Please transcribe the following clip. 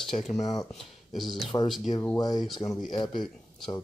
Check him out. This is his first giveaway. It's going to be epic. So.